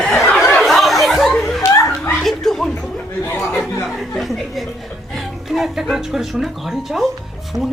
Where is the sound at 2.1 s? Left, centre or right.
Centre.